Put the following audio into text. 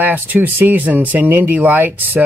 Last two seasons in IndyLights.